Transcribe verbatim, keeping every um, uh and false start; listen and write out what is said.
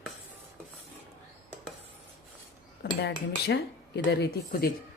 ಒಂದೆರಡು ನಿಮಿಷ ಇದೇ ರೀತಿ ಕುದೀಲಿ.